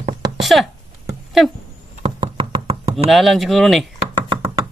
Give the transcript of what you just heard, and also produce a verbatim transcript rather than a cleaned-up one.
Sa. Tem. Dunalan siguro ni.